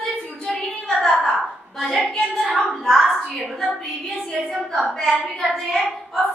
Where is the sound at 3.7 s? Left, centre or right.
Centre.